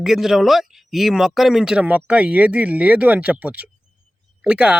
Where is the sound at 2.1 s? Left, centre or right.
Right.